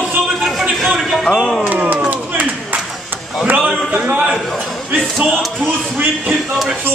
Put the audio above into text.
Så vi treffer i forkant. Bra gjort av Kyle. Vi så to sweep kutta blitt så.